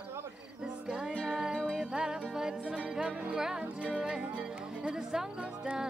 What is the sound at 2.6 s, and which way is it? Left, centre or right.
Speech, right.